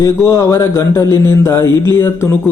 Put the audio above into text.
ಹೇಗೋ ಅವರ ಗಂಟಲಿನಿಂದ ಇಡ್ಲಿಯ ತುಣುಕು.